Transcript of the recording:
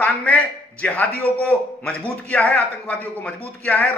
में जिहादियों को मजबूत किया है, आतंकवादियों को मजबूत किया है।